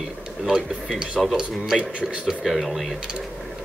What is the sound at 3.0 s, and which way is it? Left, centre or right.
Speech, centre.